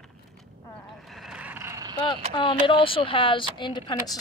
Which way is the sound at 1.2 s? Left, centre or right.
Centre.